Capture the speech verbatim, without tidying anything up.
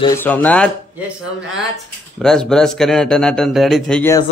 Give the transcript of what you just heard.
જય સોમનાથ. જય Somnath. Brush brush કરીને ટનાટન રેડી થઈ ગયા.